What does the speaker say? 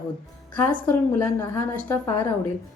आहोत. खास करून मुलांना हा नाश्ता फार आवडेल.